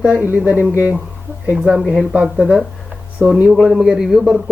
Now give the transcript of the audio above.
ಇಲ್ಲಿಂದ ನಿಮಗೆ ಎಕ್ಸಾಮ್ಗೆ ಹೆಲ್ಪ್ ಆಗ್ತದೆ. ಸೊ ನೀವುಗಳು ನಿಮಗೆ ರಿವ್ಯೂ ಬರೆದು.